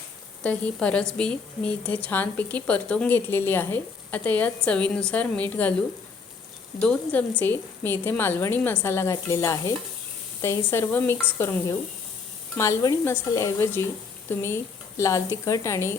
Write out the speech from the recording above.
तर ही फरसबी मी इथे छानपैकी परतवून घेतलेली आहे. आता यात चवीनुसार मीठ घालू. 2 चमचे मी इथे मालवणी मसाला घातलेला आहे. तर हे सर्व मिक्स करून घेऊ. मालवणी मसाल्याऐवजी तुम्ही लाल तिखट आणि